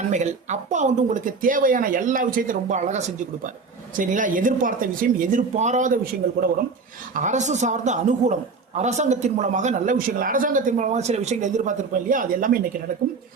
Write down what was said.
நன்மைகள். அப்பா வந்து உங்களுக்கு தேவையான எல்லா விஷயத்தையும் ரொம்ப அழகாக செஞ்சு கொடுப்பார். சரிங்களா? எதிர்பார்த்த விஷயம் எதிர்பாராத விஷயங்கள் கூட வரும். அரசு சார்ந்த அனுகூலம், அரசாங்கத்தின் மூலமாக நல்ல விஷயங்கள், அரசாங்கத்தின் மூலமாக சில விஷயங்கள் எதிர்பார்த்திருப்போம் இல்லையா, அது எல்லாமே இன்னைக்கு நடக்கும்.